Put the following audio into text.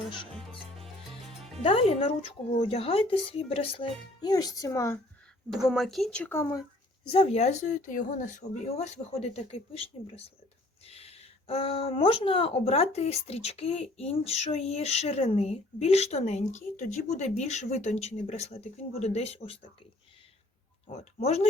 Залишається. Далі на ручку ви одягаєте свій браслет і ось цими двома кінчиками зав'язуєте його на собі. І у вас виходить такий пишний браслет. Можна обрати стрічки іншої ширини, більш тоненькі, тоді буде більш витончений браслетик, він буде десь ось такий. От. Можна